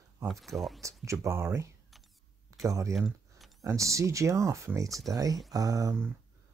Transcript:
I've got Jabari, Guardian, and CGR for me today.